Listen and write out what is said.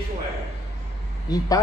Em